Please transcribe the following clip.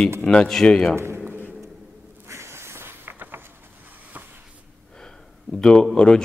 Nadzieja. Do